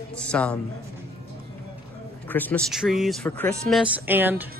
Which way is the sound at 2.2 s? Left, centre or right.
Centre.